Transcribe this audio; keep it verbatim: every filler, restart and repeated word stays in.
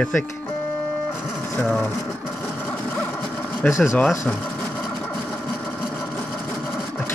So this is awesome. I